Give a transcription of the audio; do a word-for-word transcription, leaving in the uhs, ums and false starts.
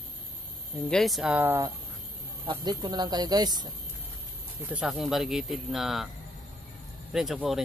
And guys, uh, update ko na lang kayo guys dito sa aking variegated na Prince of Orange.